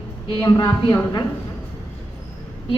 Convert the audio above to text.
AM Rafi അവർ. ഈ